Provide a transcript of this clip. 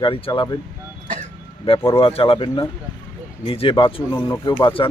গাড়ি চালাবেন, বেপরোয়া চালাবেন না, নিজে বাঁচুন, অন্যকেও বাঁচান।